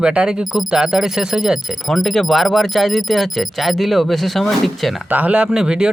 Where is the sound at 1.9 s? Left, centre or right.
Centre.